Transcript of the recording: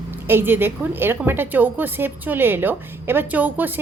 এই যে দেখুন, এরকম একটা চৌকো শেপ চলে এলো। এবার চৌকো।